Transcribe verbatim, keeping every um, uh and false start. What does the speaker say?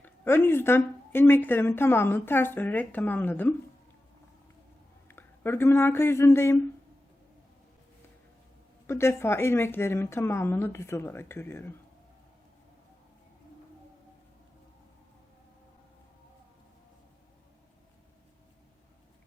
Ön yüzden ilmeklerimin tamamını ters örerek tamamladım. Örgümün arka yüzündeyim. Bu defa ilmeklerimin tamamını düz olarak örüyorum.